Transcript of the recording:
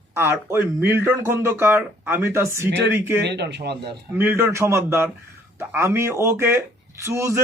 আর ওই মিল্টন খন্দকার, আমি তার সিটারিকে, মিল্টন সমাদ্দার, তা আমি ওকে চুজে।